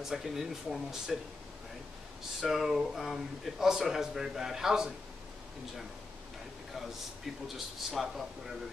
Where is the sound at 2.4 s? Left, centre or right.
Centre.